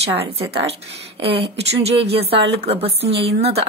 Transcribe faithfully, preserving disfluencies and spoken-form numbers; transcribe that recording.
işaret eder. E, üçüncü ev yazarlıkla basın yayınla da